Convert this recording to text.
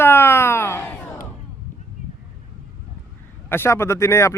अशा पद्धतीने आपल्या.